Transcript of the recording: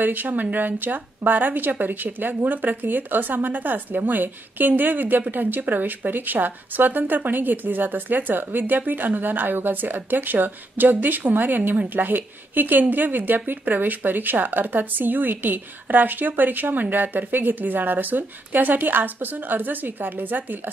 परीक्षा मंडळांच्या 12वीच्या परीक्षेतल्या गुणप्रक्रियेत असमानता असल्यामुळे केंद्रीय विद्यापीठांची प्रवेश परीक्षा स्वतंत्रपणे घेतली जात असल्याचं विद्यापीठ अनुदान आयोगाचे अध्यक्ष जगदीश कुमार यांनी म्हटलं आहे. ही केंद्रीय विद्यापीठ प्रवेश परीक्षा अर्थात CUET राष्ट्रीय परीक्षा मंडळातर्फे घेतली जाणार असून त्यासाठी आजपासून अर्ज स्वीकारले जातील.